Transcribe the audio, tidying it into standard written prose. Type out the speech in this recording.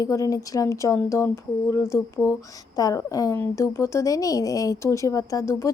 করে নিচ্ছিলাম চন্দন, ফুল, ধূপো, তার ধূপও তো দেয়নি, এই তুলসী পাতা ধূপও।